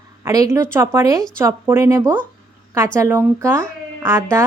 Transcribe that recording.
আর এগুলো চপারে চপ করে নেব। কাঁচা লঙ্কা, আদা।